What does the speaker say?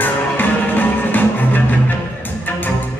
(no speech)